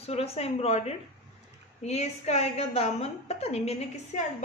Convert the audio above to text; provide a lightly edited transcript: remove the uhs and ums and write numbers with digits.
खूबसूरत सा एम्ब्रॉयडर्ड। ये इसका आएगा दामन। पता नहीं मैंने किससे आज।